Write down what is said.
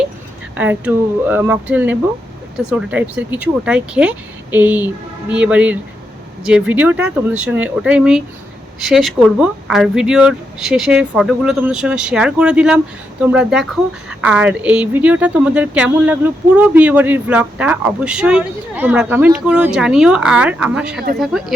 একটু মকটেল নেব, একটা সোডা টাইপসের কিছু, ওটাই খেয়ে এই বিয়েবাড়ির যে ভিডিওটা তোমাদের সঙ্গে ওটাই আমি শেষ করব। আর ভিডিওর শেষে ফটোগুলো তোমাদের সঙ্গে শেয়ার করে দিলাম, তোমরা দেখো। আর এই ভিডিওটা তোমাদের কেমন লাগলো, পুরো বিয়েবাড়ির ব্লগটা অবশ্যই তোমরা কমেন্ট করো, জানিও, আর আমার সাথে থাকো।